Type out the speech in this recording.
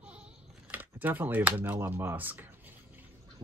Definitely a vanilla musk.